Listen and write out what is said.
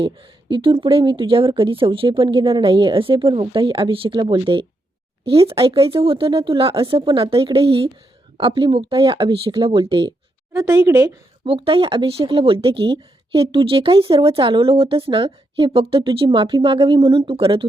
इथून पुढे मी तुझ्यावर कधी संशय पण घेणार नाही, असे पण मुक्ता ही अभिषेकला बोलते. हेच ऐकायचं होतं ना तुला, असं पण आता इकडे ही आपली मुक्ता या अभिषेकला बोलते. तर आता इकडे मुक्ता या अभिषेकला बोलते की हे तू जे काही सर्व चालवलं होतंस ना, हे फक्त तुझी माफी मागावी म्हणून तू करत.